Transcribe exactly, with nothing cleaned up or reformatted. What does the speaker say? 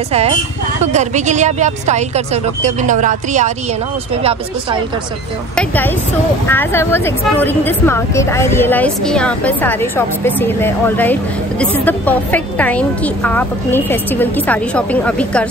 ऐसा है तो गरबे के लिए अभी आप स्टाइल कर सकते हो। अभी नवरात्रि आ रही है ना, उसमें भी आप इसको स्टाइल कर सकते हो। Right guys, so as I was exploring this market, I realize कि यहाँ पर सारे शॉप्स पे सेल है। All right, तो this is the perfect time कि आप अपनी फेस्टिवल की सारी शॉपिंग अभी कर।